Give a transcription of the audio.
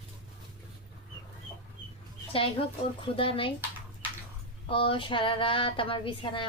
যাই হোক, ওর ক্ষুধা নাই, ও সারা রাত আমার বিছানায়।